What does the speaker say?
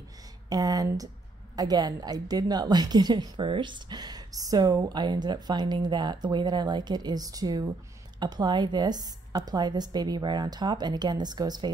And again, I did not like it at first. So I ended up finding that the way that I like it is to apply this baby right on top. And again, this goes face.